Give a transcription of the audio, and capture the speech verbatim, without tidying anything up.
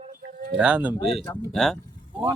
ஏன் தம்பி? ஆ?